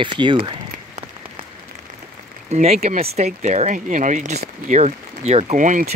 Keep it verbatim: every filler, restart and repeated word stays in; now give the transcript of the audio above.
If you make a mistake there, you know, you just, you're, you're going to.